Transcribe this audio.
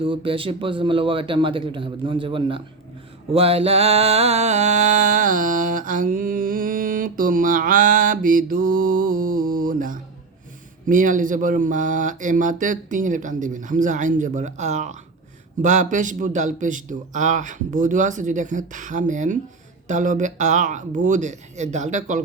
পেশে পজ ওয়া এটা মা দেখলে টান হবে, নুন জবর না। ওয়ালা আনতুম আবিদুনা। মিম আলিফ জবর মা, এ মাতে তিন আলিফ টান দিবেন। হামজা আইন জবর আ, বা পেশ বু, দাল পেশ দু, আ বুদু আছে, যদি এখানে থামেন তাহলে হবে আ বুদে, এই দালটা কল।